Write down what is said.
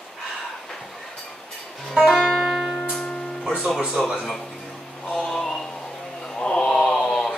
벌써 마지막 곡이네요.